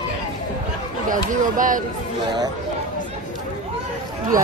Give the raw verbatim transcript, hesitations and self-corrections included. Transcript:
You got zero bodies? Yeah. You got